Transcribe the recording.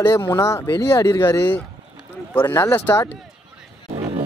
முனா வெளியே ஆடி இருக்காரு. ஒரு நல்ல ஸ்டார்ட்.